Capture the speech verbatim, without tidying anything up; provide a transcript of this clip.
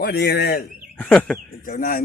พอดีเลยเจ้านาย